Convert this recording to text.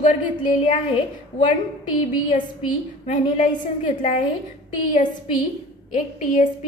Sugar घेतलेली आहे 1 TBSP, vanilla essence घेतला आहे TSP, 1 TSP.